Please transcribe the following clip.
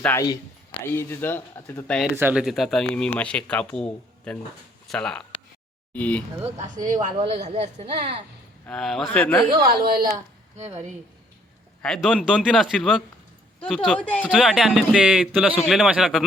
आता आई आई तिथं तिथं तयारी चालू आहे तिथं. आता मी मासे कापू चला. बघ, असे वालवायला झाले असते ना. हा, मस्त आहेत ना? ते ग वालवायला लय भारी. आहे दोन दोन तीन असतील बघ. तू तुझ्यासाठी आणले ते, तुला सुकलेले मासे लागतात.